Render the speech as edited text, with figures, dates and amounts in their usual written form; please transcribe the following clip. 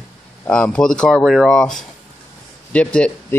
Pulled the carburetor off, dipped it.